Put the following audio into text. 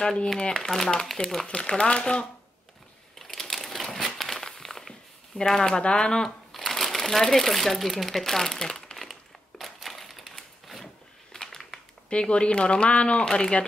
Praline al latte col cioccolato, grana padano, non hai preso già il disinfettante, pecorino romano,